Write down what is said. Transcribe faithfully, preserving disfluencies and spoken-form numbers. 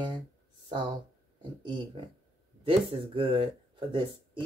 Soft, and even. This is good for this.